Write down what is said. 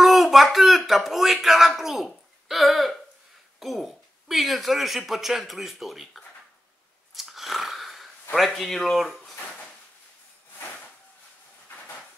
Club, atâta, pe weekend la club. Cum? Bineînțeles și pe centru istoric. Prietenilor,